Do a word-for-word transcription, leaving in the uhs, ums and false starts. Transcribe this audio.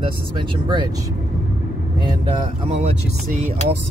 The suspension bridge. And uh, I'm gonna let you see also.